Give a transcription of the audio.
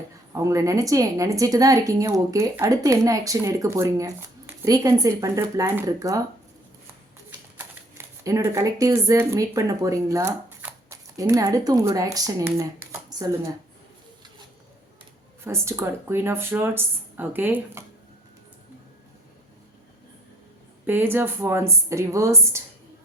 அவங்கள நினச்சிட்டு தான் இருக்கீங்க. ஓகே, அடுத்து என்ன ஆக்ஷன் எடுக்க போகிறீங்க? ரீகன்சைல் பண்ணுற பிளான் இருக்கா? என்னோடய கலெக்டிவ்ஸை மீட் பண்ண போகிறீங்களா? என்ன அடுத்து உங்களோட ஆக்ஷன் என்ன சொல்லுங்கள். First card, Queen of Swords. Okay, Page of Wands reversed.